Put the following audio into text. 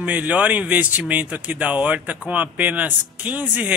O melhor investimento aqui da horta com apenas R$ 15.